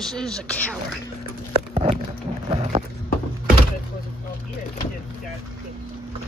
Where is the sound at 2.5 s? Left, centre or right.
Right.